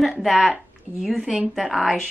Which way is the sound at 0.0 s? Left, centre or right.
Centre.